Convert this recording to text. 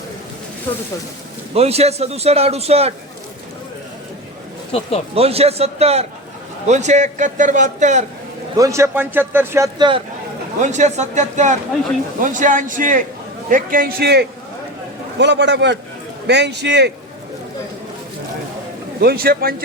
267, 68. 70. 270, 271, 72, 275, 76, 277, 280, 81, बोला पटापट, 82, 285.